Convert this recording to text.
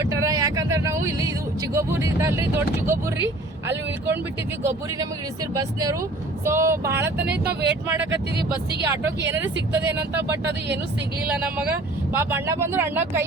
ಬಿಟ್ಟಾರ. ಯಾಕಂದ್ರೆ ನಾವು ಇಲ್ಲಿ ಇದು ಚಿಗೋಬೂರಿ ಇದಲ್ರಿ, ದೊಡ್ಡ ಚಿಗೋಬೂರಿ, ಅಲ್ಲಿ ಇಳ್ಕೊಂಡ್ ಬಿಟ್ಟಿದ್ವಿ. ಗೊಬ್ಬರಿ ನಮಗೆ ಇಳಿಸಿರ್ ಬಸ್ನವರು. ಸೊ ಭಾಳ ತನ ನಾವು ವೇಟ್ ಮಾಡಕತ್ತಿದ್ವಿ ಬಸ್ಸಿಗೆ, ಆಟೋಗೆ ಏನಾರು ಸಿಗ್ತದೇನಂತ. ಬಟ್ ಅದು ಏನೂ ಸಿಗ್ಲಿಲ್ಲ ನಮಗ. ಪಾಪ ಅಣ್ಣ ಬಂದ್ರು, ಅಣ್ಣ ಕೈ.